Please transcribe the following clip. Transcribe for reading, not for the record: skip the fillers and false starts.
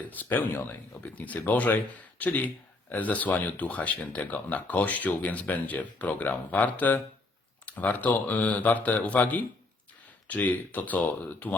Spełnionej obietnicy Bożej, czyli zesłaniu Ducha Świętego na Kościół, więc będzie program warte uwagi, czyli to, co